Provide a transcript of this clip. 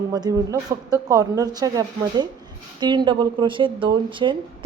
मध्ये विणलं, फक्त कॉर्नरच्या गॅपमध्ये 3 double crochet, 2 chain.